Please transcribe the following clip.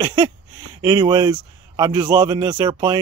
Anyways, I'm just loving this airplane.